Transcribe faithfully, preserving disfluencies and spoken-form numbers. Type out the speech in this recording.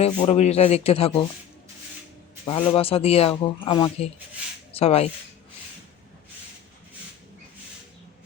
পুরো ভিডিওটা দেখতে থাকো, ভালোবাসা দিয়ে রাখো আমাকে সবাই।